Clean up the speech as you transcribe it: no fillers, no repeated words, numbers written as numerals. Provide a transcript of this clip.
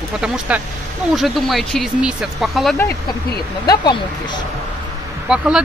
Потому что, ну, уже думаю, через месяц похолодает конкретно, да, Памукиш? Похолодает.